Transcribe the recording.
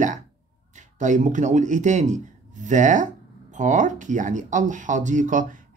طيب ممكن أقول إيه تاني؟ The park يعني الحديقة.